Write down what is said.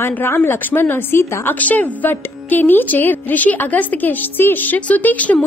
राम, लक्ष्मण और सीता अक्षय वट के नीचे ऋषि अगस्त के शिष्य सुतीक्ष्ण।